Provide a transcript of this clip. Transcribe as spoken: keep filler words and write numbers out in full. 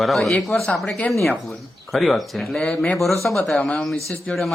તો એક વર્ષ આપણે કેમ નહીં આપવું એમ? ખરી વાત છે. એટલે મેં ભરોસો બતાવ્યો, મેં મિસિસ જોડે.